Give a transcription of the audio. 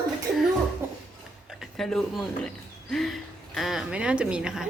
ทะลุ ทะลุมือเลย ไม่น่าจะมีนะคะ